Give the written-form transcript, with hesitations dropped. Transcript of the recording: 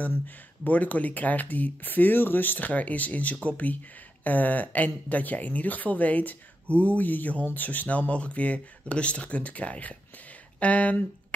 Een border collie krijgt die veel rustiger is in zijn koppie. En dat jij in ieder geval weet hoe je je hond zo snel mogelijk weer rustig kunt krijgen.